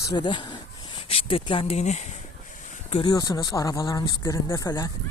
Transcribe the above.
Sürede şiddetlendiğini görüyorsunuz arabaların üstlerinde falan.